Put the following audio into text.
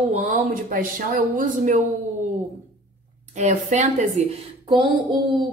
Amo de paixão. Eu uso meu Fantasy com o